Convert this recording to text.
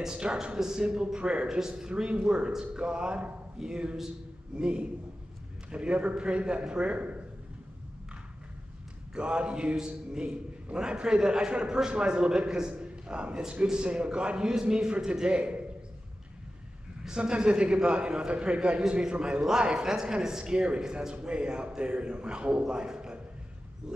It starts with a simple prayer, just three words: God, use me. Have you ever prayed that prayer? God, use me. And when I pray that, I try to personalize a little bit because it's good to say, God, use me for today. Sometimes I think about, if I pray, God, use me for my life, that's kind of scary because that's way out there, my whole life. But